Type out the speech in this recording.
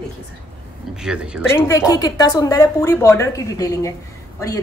देखिए सर, ये देखिए प्रिंट देखिए कितना सुंदर है, पूरी बॉर्डर की डिटेलिंग है। और ये।